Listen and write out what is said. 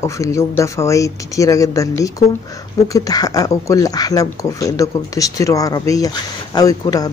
في اليوم ده فوائد كتيرة جدا ليكم، ممكن تحققوا كل أحلامكم في إنكم تشتروا عربية أو يكون.